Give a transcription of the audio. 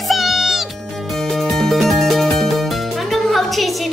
剛剛好似。